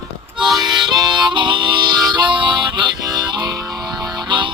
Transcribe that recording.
(no speech)